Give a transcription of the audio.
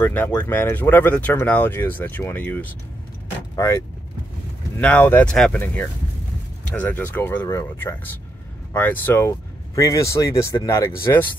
Network managed, whatever the terminology is that you want to use. All right, now that's happening here as I just go over the railroad tracks. All right, so previously this did not exist.